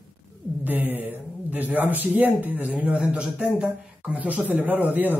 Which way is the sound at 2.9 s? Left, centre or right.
Centre.